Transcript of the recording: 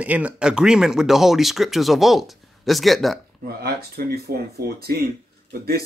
In agreement with the holy scriptures of old. Let's get that. Right, Acts 24 and 14. But this